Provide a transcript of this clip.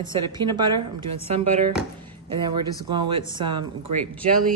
Instead of peanut butter, I'm doing SunButter. And then we're just going with some grape jelly.